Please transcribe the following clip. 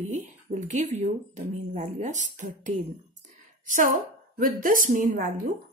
Will give you the mean value as 13. So with this mean value,